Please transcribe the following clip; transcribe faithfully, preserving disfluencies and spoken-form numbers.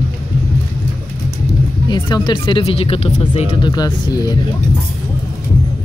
Esse é o terceiro vídeo que eu tô fazendo do Glacier.